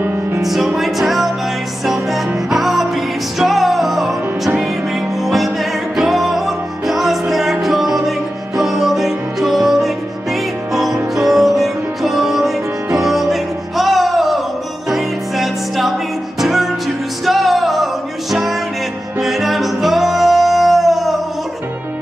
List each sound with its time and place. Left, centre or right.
0.4 s music: centre
5.2 s music: centre